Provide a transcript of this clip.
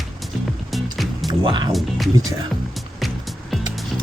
와우,見て。